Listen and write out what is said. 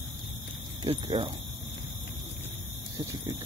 Good girl. Such a good girl.